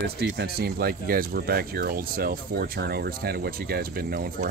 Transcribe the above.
This defense seemed like you guys were back to your old self, 4 turnovers, kind of what you guys have been known for.